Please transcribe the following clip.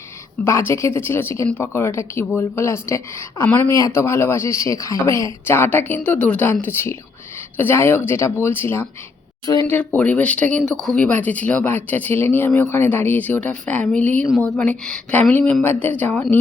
বাজে খেতে ছিল চিকেন পকোড়াটা, কি বলবো। লাস্টে আমার মেয়ে এত ভালোবাসে, সে খায়। তবে হ্যাঁ, চাটা কিন্তু দুর্দান্ত ছিল। তো যাই হোক, যেটা বলছিলাম, রেস্টুরেন্টের পরিবেশটা কিন্তু খুবই বাজে ছিল। বাচ্চা ছেলে নিয়ে আমি ওখানে দাঁড়িয়েছি, ওটা ফ্যামিলির মানে ফ্যামিলি মেম্বারদের যাওয়া নিয়ে।